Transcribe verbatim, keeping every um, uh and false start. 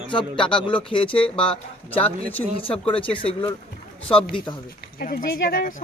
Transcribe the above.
সব টাকাগুলো খেয়েছে বা যা কিছু হিসাব করেছে সেগুলোর সব দিতে হবে। আচ্ছা, যে জায়গায়।